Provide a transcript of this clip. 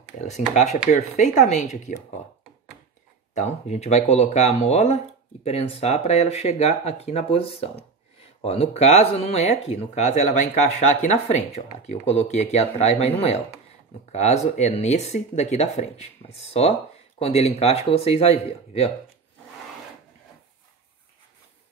Ela se encaixa perfeitamente aqui, ó. Então, a gente vai colocar a mola e prensar para ela chegar aqui na posição. Ó, no caso, não é aqui. No caso, ela vai encaixar aqui na frente, ó. Aqui eu coloquei aqui atrás, mas não é, ó. No caso, é nesse daqui da frente. Mas só quando ele encaixa que vocês vão ver, ó. Quer ver, ó?